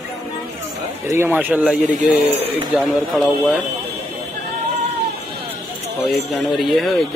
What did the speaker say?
ये देखिए माशाल्लाह, ये देखिए एक जानवर खड़ा हुआ है और एक जानवर ये है, एक।